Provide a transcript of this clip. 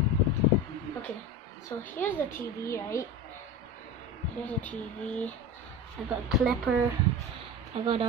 Okay, so here's the TV, right? Here's the TV. I got a clipper. I got a